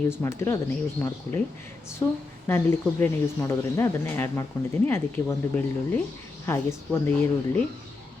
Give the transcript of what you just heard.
Use ಮಾಡ್ತೀರೋ ಅದನ್ನು use ಮಾಡ್ಕೊಳ್ಳಿ. ಸೊ ನಾನಿಲ್ಲಿ ಕೊಬ್ಬರಿ ಎಣ್ಣೆ ಯೂಸ್ ಮಾಡೋದ್ರಿಂದ ಅದನ್ನೇ ಆ್ಯಡ್ ಮಾಡ್ಕೊಂಡಿದ್ದೀನಿ. ಅದಕ್ಕೆ ಒಂದು ಬೆಳ್ಳುಳ್ಳಿ, ಹಾಗೆ ಒಂದು ಈರುಳ್ಳಿ.